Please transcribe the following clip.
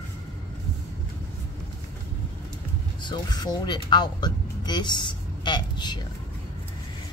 So fold it out on this edge here.